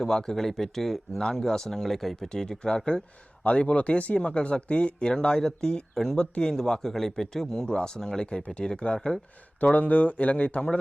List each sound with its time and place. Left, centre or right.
0.0 s speech: centre
2.3 s speech: centre
3.4 s speech: left
9.7 s speech: left